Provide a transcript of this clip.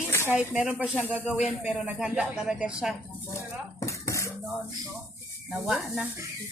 Kahit meron pa siyang gagawin, pero naghanda talaga siya. Nawa na.